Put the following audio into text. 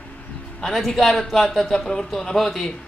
अनधिकारत्वात् तत्र प्रवृत्तो न भवति।